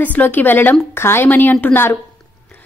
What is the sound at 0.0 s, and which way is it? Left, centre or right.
Speech, left.